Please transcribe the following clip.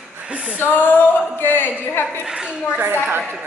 So good. You have 15 more seconds.